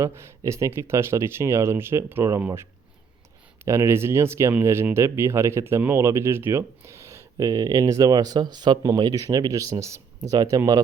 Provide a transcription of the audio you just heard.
Esneklik taşları için yardımcı program var. Yani Resilience gemlerinde bir hareketlenme olabilir diyor. Elinizde varsa satmamayı düşünebilirsiniz. Zaten maraton.